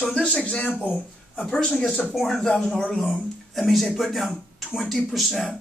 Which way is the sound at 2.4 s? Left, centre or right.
Centre.